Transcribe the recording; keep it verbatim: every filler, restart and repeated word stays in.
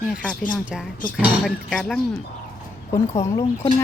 นี่ค่ะ พี่น้องจ๋าลูกค้าเพิ่นกำลัง ขนของลงคนงาน